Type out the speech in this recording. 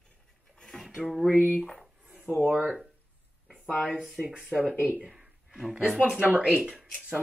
3, 4, 5, 6, 7, 8. Okay. This one's number 8. So.